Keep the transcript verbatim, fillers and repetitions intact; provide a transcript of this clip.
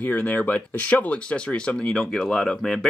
here and there, but the shovel accessory is something you don't get a lot of, man.